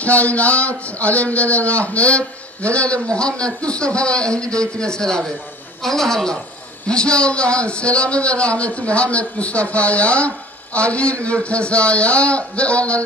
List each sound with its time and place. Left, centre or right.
0.0 s a man's voice: left